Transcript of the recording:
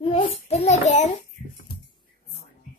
Spin again.